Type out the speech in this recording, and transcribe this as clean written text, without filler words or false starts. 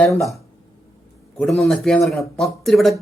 ആരുണ്ടാ? കുടുംബം നശിപ്പിക്കാൻ നടക്കണം. 10 രൂപയുടെ.